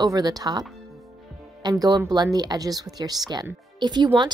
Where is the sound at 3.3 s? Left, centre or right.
Right.